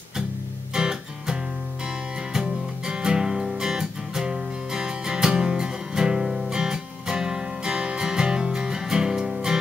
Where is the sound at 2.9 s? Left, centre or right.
Right.